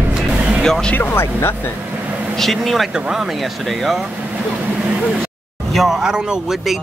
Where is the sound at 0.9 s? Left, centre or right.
Left.